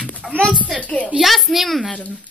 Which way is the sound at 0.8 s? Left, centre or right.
Left.